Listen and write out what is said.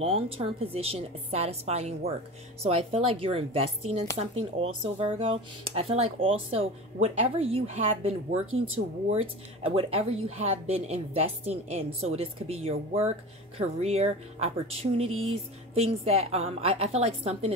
Long-term position, satisfying work. So I feel like you're investing in something also, Virgo. I feel like also whatever you have been working towards, whatever you have been investing in. So this could be your work, career, opportunities, things that I feel like something